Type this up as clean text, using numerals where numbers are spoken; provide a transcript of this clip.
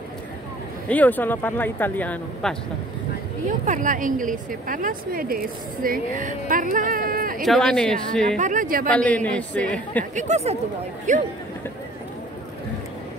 Io solo parla italiano, basta. Io parla inglese, parla svedese, parla Giavanese, parla giapponese. Che cosa tu vuoi più?